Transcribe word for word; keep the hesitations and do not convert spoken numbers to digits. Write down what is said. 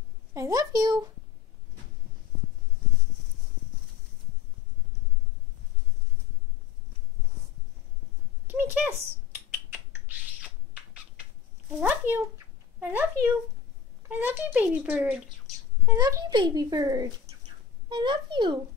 I love you. Give me a kiss. I love you. I love you. I love you, baby bird. I love you, baby bird. I love you.